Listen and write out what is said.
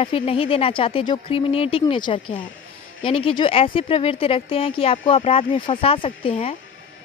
फिर नहीं देना चाहते जो क्रिमिनेटिंग नेचर के हैं, यानी कि जो ऐसी प्रवृत्ति रखते हैं कि आपको अपराध में फंसा सकते हैं।